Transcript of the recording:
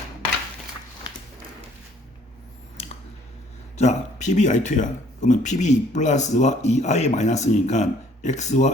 자, PbI2야. 그러면 Pb 플러스와 EI 마이너스니까 X와